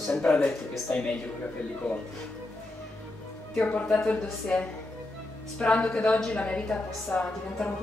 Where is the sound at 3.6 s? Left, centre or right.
Centre.